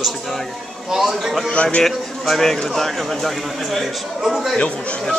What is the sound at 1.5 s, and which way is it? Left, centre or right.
Speech, left.